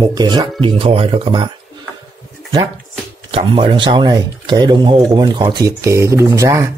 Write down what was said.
Một cái rắc điện thoại rồi các bạn, rắc cắm ở đằng sau này. Cái đồng hồ của mình có thiết kế cái đường ra.